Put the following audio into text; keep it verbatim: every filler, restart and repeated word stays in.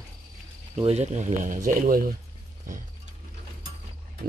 Nuôi rất là, là, là dễ nuôi thôi. Đấy.